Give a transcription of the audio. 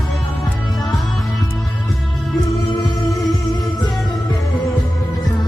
네, 감사합니다. 이제는 내.